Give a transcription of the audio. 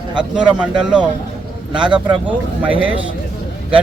హత్నూర మండల్లో నాగప్రభు, మహేష్,